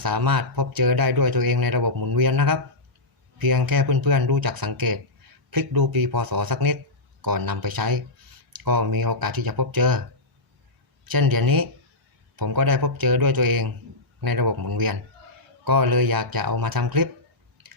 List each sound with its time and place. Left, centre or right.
0.0 s speech: right
11.0 s speech: right